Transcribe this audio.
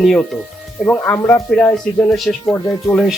নিয়ত। এবং আমরা প্রায় সিজনের শেষ পর্যায়ে চলে।